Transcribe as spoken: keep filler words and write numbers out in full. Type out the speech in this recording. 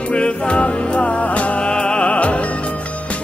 With our lives.